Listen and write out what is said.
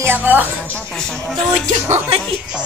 Ako. To joy.